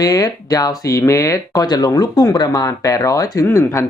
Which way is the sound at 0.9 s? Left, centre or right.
Left.